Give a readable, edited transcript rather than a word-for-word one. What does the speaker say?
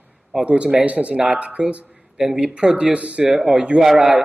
those mentions in articles. Then we produce a URI.